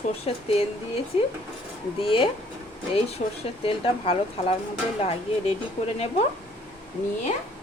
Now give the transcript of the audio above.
সর্ষের তেল দিয়েছি, দিয়ে এই সর্ষের তেলটা ভালো থালার মধ্যে লাগিয়ে রেডি করে নেব। নিয়ে।